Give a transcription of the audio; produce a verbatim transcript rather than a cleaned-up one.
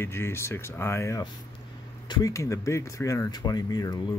G six I F, tweaking the big three hundred twenty meter loop.